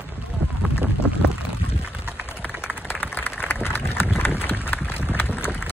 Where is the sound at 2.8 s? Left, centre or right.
Left.